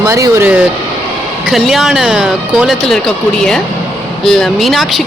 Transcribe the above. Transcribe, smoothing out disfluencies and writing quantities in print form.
மாதிரி ஒரு கல்யாண கோலத்தில் இருக்கக்கூடிய மீனாட்சி.